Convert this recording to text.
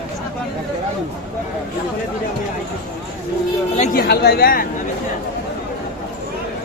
কি হাল পাইবা?